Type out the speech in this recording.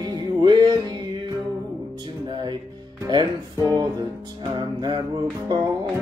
With you tonight and for the time that will come.